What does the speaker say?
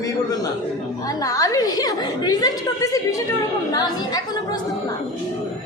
বিয়ে করবেন না? না, আমি রিজেক্ট করতেছি বিষয়টা ওরকম না, আমি এখনো প্রস্তুত না।